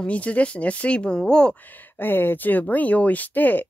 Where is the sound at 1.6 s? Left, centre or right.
Left.